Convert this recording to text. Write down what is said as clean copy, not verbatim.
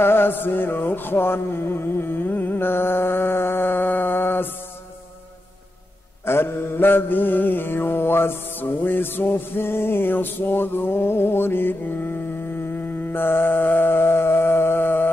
الْخَنَّاسِ الَّذِي يُوَسْوِسُ فِي صُدُورِ النَّاسِ.